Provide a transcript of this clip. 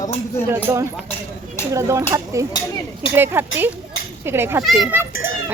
इकडं दोन हत्ती, इकडे एक हत्ती, इकडे एक हत्ती.